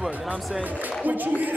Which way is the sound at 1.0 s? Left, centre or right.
Right.